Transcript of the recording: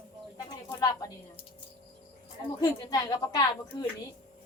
แต่ไม่ได้คนรับอันนี้นะ เมื่อคืนกันแต่งก็ประกาศเมื่อคืนนี้